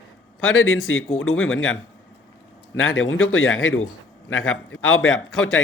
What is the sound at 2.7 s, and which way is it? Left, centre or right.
Speech, left.